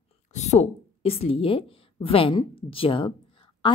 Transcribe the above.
सो इसलिए, व्हेन जब,